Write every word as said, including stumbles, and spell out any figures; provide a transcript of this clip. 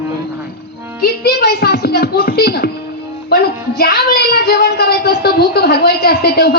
किती पैसा असू द्या कोटीनं, पण ज्या वेळेला जेवण करायचं असतं, भूक भागवायची असते, तेव्हा.